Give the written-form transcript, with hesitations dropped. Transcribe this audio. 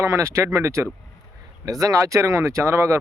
Statement ఇచ్చారు. నిజంగా ఆశ్చర్యంగా ఉంది చంద్రబాబు గారు.